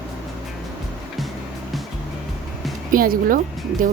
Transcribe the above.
পেঁয়াজগুলো।